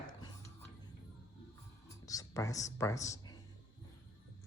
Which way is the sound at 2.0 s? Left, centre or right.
Centre.